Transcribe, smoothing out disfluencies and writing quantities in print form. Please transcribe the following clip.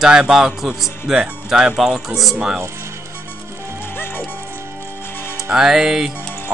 Diabolical smile. I